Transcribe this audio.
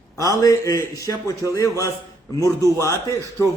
Але ще почали вас мордувати, що.